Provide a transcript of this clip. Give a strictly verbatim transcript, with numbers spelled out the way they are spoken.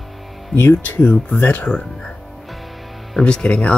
YouTube veteran. I'm just kidding.